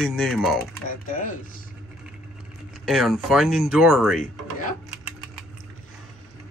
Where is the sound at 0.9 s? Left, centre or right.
Left.